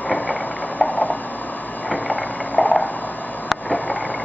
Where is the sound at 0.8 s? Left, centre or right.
Left.